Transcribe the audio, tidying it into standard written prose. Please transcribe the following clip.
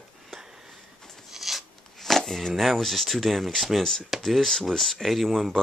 And that was just too damn expensive. This was 81